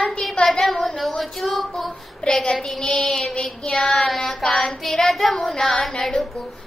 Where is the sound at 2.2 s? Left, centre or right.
Centre.